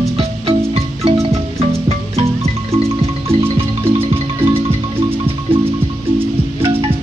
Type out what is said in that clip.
(no speech)